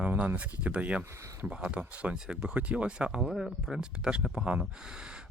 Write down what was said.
Вона наскільки дає багато сонця, як би хотілося, але в принципі теж непогано.